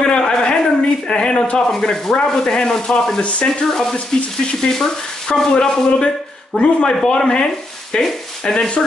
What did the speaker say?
I have a hand underneath and a hand on top. I'm gonna grab with the hand on top in the center of this piece of tissue paper, crumple it up a little bit, remove my bottom hand, okay, and then sort